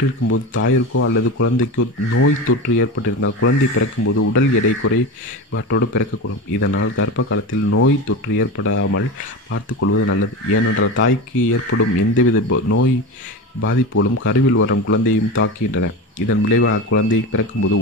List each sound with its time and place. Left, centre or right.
0.3 s speech: left